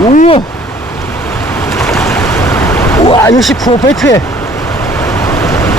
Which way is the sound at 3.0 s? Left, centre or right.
Centre.